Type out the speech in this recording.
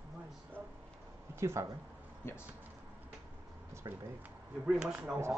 My stuff. 2-5, right? Yes. That's pretty big. You pretty much know all.